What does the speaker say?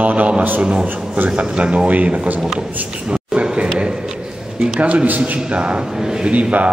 No, ma sono cose fatte da noi, una cosa molto. Perché in caso di siccità veniva.